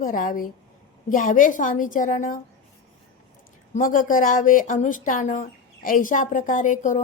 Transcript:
भरावे. घ्यावे स्वामीचरण, मग करावे अनुष्ठान. ऐशा प्रकारे करो.